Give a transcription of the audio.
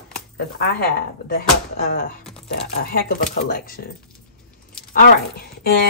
Because I have a heck of a collection. All right, and